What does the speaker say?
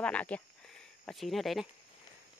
Các bạn ạ kia. Quả chín ở đấy này.